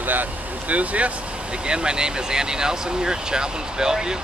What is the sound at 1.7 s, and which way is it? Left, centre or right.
Speech, right.